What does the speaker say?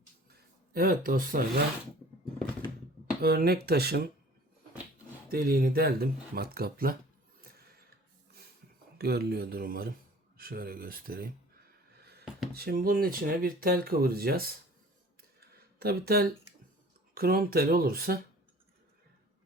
Evet dostlar, ben örnek taşın deliğini deldim matkapla. Görülüyordur umarım. Şöyle göstereyim. Şimdi bunun içine bir tel kıvıracağız. Tabi tel krom tel olursa.